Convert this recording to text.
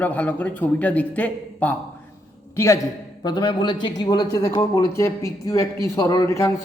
ভালো করে ছবিটা দেখতে পাও। ঠিক আছে, প্রথমে বলেছে কি বলেছে দেখো, বলেছে PQ একটি সরল রেখাংশ।